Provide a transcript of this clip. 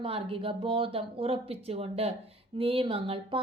മാർഗിക ബോധം ഉറപ്പിച്ചുകൊണ്ട് നിയമങ്ങൾ.